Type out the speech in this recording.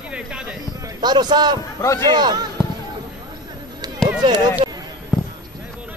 Tádo sám! Proti! Dobře, dobře.